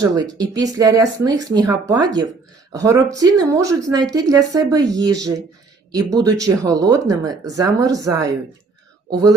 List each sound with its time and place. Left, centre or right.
0.0 s speech: centre